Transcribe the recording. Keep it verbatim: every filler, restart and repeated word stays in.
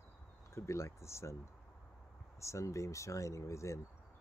Could be like the sun, the sunbeam shining within.